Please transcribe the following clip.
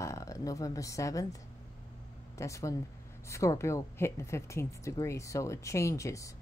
November 7th. That's when Scorpio hit in the 15th degree, so it changes.